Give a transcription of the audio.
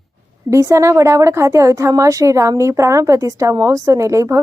ડીસાના વડાવળ ખાતે અયોધ્યામાં શ્રી રામની પ્રાણ પ્રતિષ્ઠા મહોત્સવને લઈ ભવ્ય.